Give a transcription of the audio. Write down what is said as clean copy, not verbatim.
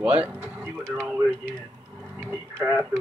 What? He went the wrong way again. He crashed.